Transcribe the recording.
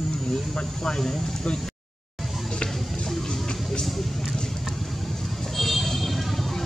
នេះបាច់ខ្វាយណាដូច។